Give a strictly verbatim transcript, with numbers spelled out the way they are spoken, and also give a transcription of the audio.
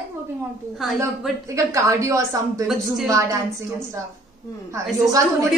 Working out too. हाँ, but like a cardio or something, Zumba dancing and stuff. हाँ, yoga तो नहीं।